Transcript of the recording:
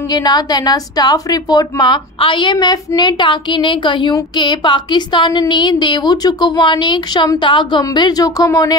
અંગેના તેના સ્ટાફ રિપોર્ટમાં આઈએમએફને ટાંકીને કહ્યું કે પાકિસ્તાનની દેવું ચૂકવવાની ક્ષમતા ગંભીર જોખમોને.